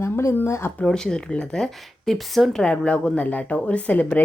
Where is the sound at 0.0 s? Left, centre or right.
Left.